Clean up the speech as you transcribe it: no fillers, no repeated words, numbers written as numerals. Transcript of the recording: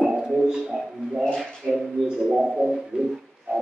Mung shara hku nna, ngai ni Zala Hpawng hte,